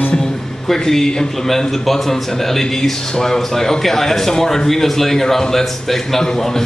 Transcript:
quickly implement the buttons and the LEDs. So I was like, okay, I have some more Arduinos laying around, let's take another one.